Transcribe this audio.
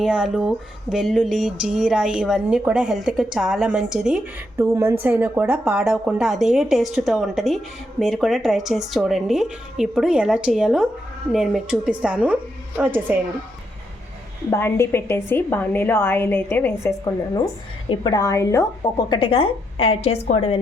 ధనియాలు, వెల్లుల్లి, జీరా ఇవన్నీ కూడా హెల్త్కి చాలా మంచిది. 2 మంత్స్ అయినా కూడా పాడవకుండా అదే టేస్ట్తో ఉంటుంది. మీరు కూడా ట్రై చేసి చూడండి. ఇప్పుడు ఎలా చేయాలో నేను మీకు చూపిస్తాను, వచ్చేసేయండి. బాండీ పెట్టేసి బాండీలో ఆయిల్ అయితే వేసేసుకున్నాను. ఇప్పుడు ఆయిల్లో ఒక్కొక్కటిగా యాడ్ చేసుకోవడమే.